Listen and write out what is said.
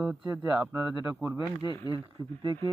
হচ্ছে যে আপনারা যেটা করবেন যে এর থেকে।